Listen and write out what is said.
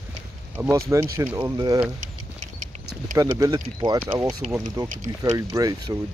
I must mention on the dependability part, I also want the dog to be very brave, so it